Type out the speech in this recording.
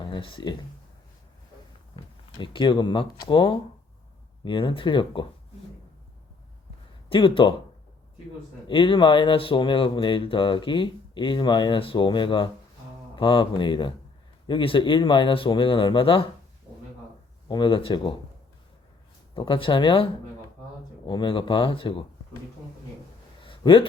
마이너스 1. 이 기역은 맞고 니은은 틀렸고. 디귿도 디귿은 1 마이너스 오메가 분의 1 더하기 1 마이너스 오메가 바 분의 1은 여기서 1 마이너스 오메가는 얼마다? 오메가. 오메가 제곱. 똑같이 하면 오메가 바 제곱. 오메가 바 제곱. 둘이 통분이에요. 왜?